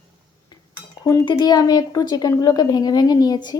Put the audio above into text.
খুন্তি দিয়ে আমি একটু চিকেনগুলোকে ভেঙে ভেঙে নিয়েছি।